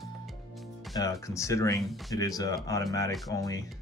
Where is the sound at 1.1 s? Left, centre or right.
Centre.